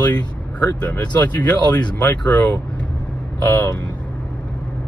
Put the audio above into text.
Hurt them. It's like you get all these micro